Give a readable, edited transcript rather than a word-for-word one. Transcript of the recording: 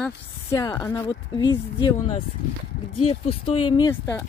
Вся, она вот везде у нас, где пустое место,